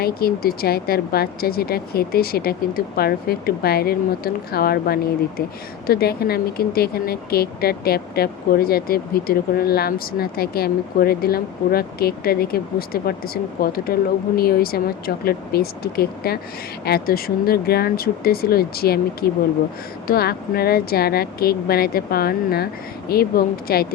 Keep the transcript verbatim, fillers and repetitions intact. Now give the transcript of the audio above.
কিন্তু চায় তার বাচ্চা যেটা খেতে সেটা কিন্তু পারফেক্ট বাইরের মতন খাবার বানিয়ে দিতে। তো দেখেন, আমি কিন্তু এখানে কেকটা ট্যাপ ট্যাপ করে যাতে ভিতরে কোনো লাম্পস না থাকে আমি করে দিলাম। পুরো কেকটা দেখে বুঝতে পারতেছেন কতটা লোভনীয় হয়েছে আমার চকলেট পেস্ট্রি কেকটা। এত সুন্দর গ্রান ছুটতেছিল যে আমি কি বলবো। তো আপনারা যারা কেক বানাইতে পান না এবং চাইতে।